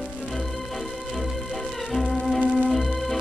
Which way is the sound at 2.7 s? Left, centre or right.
Centre.